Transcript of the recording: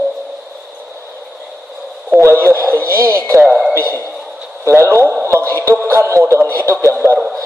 Wa yuhyika bihi, lalu menghidupkanmu dengan hidup yang baru.